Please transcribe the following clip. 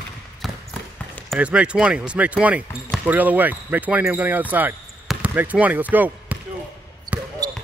Hey, let's make 20. Let's make 20. Let's go the other way. Make 20, then we're going to the other side. Make 20. Let's go.